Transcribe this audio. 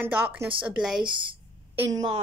Darkness Ablaze in my